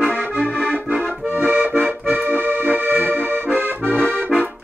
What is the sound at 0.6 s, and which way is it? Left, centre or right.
Accordion, right.